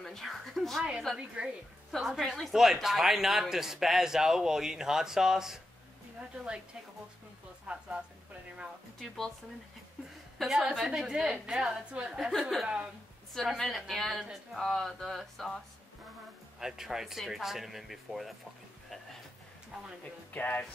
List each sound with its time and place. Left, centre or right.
0.0 s speech: centre
9.0 s speech: centre
10.6 s speech: centre
11.9 s speech: centre
12.3 s speech: centre
16.5 s speech: centre
19.7 s speech: centre
20.3 s music: left